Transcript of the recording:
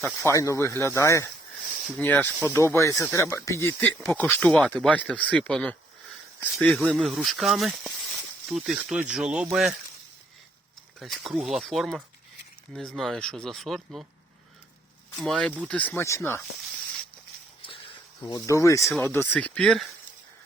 Так файно виглядає. Мені аж подобається, треба підійти покоштувати. Бачите, всипано стиглими грушками. Тут і хтось жолобає. Якась кругла форма. Не знаю, що за сорт, але має бути смачна. От, довисіла до цих пір.